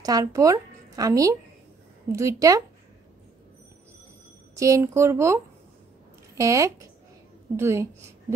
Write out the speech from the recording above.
তারপর আমি দুইটা চেন করব, 1 2।